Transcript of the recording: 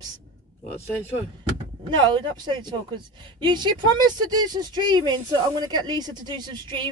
What, Saints Row? No, not Saints Row, because she promised to do some streaming, so I'm going to get Lisa to do some streaming.